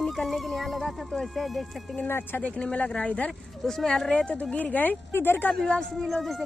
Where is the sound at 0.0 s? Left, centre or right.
Centre.